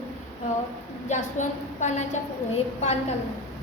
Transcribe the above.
जास्वंद पानाच्या हे पान कालवण.